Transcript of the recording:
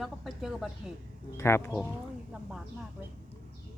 แล้วก็ไปเจออุบัติเหตุ ครับผม โอ้ยลำบากมากเลย